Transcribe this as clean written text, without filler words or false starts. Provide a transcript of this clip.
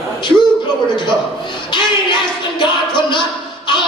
True glory to God. I ain't asking God for nothing.